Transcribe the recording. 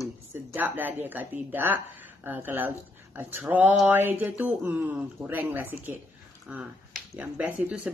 Sedap lah dia. Kalau tidak, kalau ceroy je tu, kurang lah sikit. Yang best itu.